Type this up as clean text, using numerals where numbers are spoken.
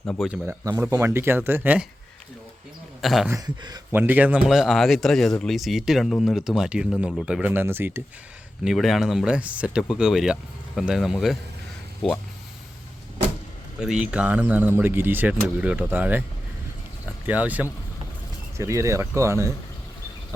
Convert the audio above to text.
എന്നാൽ പോയിച്ചും വരാം. നമ്മളിപ്പോൾ വണ്ടിക്കകത്ത് നമ്മൾ ആകെ ഇത്ര ചെയ്തിട്ടുള്ളൂ. ഈ സീറ്റ് രണ്ടും ഒന്ന് എടുത്ത് മാറ്റിയിട്ടുണ്ടെന്നുള്ളൂ കേട്ടോ. ഇവിടെ ഉണ്ടായിരുന്ന സീറ്റ്. പിന്നെ ഇവിടെയാണ് നമ്മുടെ സെറ്റപ്പൊക്കെ വരിക. അപ്പോൾ എന്തായാലും നമുക്ക് പോവാം. അപ്പോൾ ഇത് ഈ കാണുന്നതാണ് നമ്മുടെ ഗിരീഷേട്ടന്റെ വീട് കേട്ടോ. താഴെ അത്യാവശ്യം ചെറിയൊരു ഇറക്കമാണ്.